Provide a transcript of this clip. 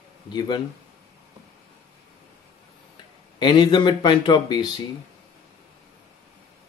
Given N is the midpoint of BC.